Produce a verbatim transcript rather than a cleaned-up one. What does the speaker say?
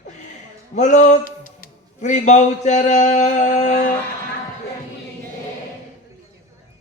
બોલો શ્રી બહુચર.